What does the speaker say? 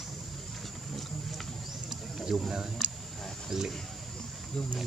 យំលើលិ។